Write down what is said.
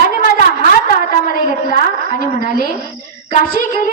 आणि माझा हात हातामध्ये घेतला आणि म्हणाले, काशी केली.